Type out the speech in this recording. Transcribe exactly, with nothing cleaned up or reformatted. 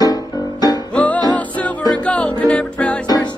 Oh, silver and gold can never price precious.